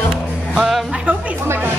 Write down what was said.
I hope he's